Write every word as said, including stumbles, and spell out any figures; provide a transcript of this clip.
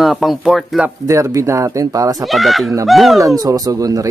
Pang fourth lap derby natin para sa padating na Bulan Sorsogon.